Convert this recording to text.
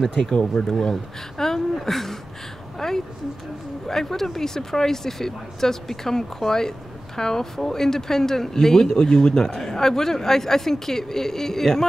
To take over the world? I wouldn't be surprised if it does become quite powerful independently. You would or you would not? I wouldn't. I think it